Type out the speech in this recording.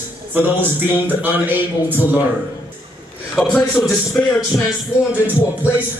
For those deemed unable to learn. A place of despair transformed into a place